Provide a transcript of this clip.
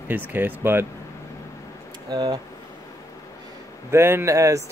his case, but then as